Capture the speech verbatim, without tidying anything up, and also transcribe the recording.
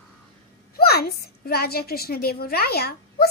Once, Raja Krishnadevaraya was